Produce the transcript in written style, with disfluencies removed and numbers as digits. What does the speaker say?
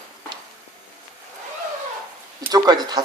이쪽까지 다.